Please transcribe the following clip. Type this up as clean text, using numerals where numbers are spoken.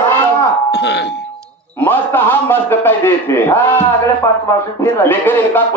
मस्त हाँ मस्त कह देते। हाँ, अगले 5 वर्ष फिर। लेकिन इनका।